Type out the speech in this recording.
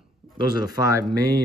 Those are the five main